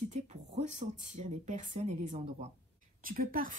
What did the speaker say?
Pour ressentir les personnes et les endroits. Tu peux parfois